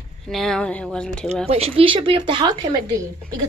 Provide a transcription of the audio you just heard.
No, it wasn't too rough. Wait, we should beat up the house payment dude because.